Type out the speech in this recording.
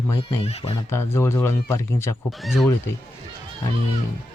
माहीत नाही, पण आता जवळजवळ आम्ही पार्किंगच्या खूप जवळ येतो आहे आणि.